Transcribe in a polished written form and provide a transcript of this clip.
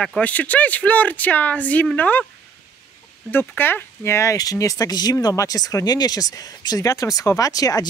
Jakoś. Cześć, Florcia! Zimno? Dupkę? Nie, jeszcze nie jest tak zimno. Macie schronienie, się przed wiatrem schowacie, a